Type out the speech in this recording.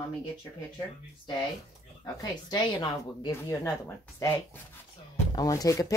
Mommy get your picture. Stay. Okay, stay, and I will give you another one. Stay. I want to take a picture.